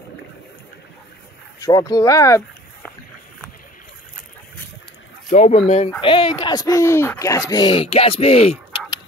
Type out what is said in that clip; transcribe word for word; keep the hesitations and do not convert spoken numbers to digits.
Chocolate Lab. Doberman. Hey, Gatsby! Gatsby! Gatsby!